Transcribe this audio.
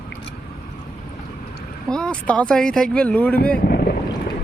মাছ তাজাই থাকবে, লড়বে।